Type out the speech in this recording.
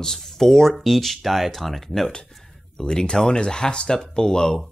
For each diatonic note. The leading tone is a half step below